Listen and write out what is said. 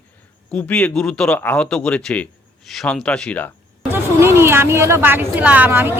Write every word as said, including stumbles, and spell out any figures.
কুপিয়ে গুরুতর আহত করেছে সন্ত্রাসীরা। তো শুনিনি, আমি এলো বাড়ি ছিলাম আমি।